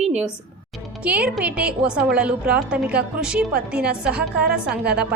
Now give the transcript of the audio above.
News. KR Pete Hosaholalu ಪ್ರಾಥಮಿಕ ಕೃಷಿ ಪತ್ತಿನ ಸಹಕಾರ ಸಂಘದ.